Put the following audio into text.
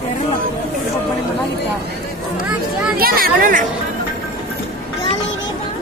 क्या मैं बनाना?